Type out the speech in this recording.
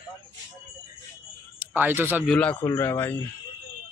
आज तो सब झूला खुल रहा है भाई।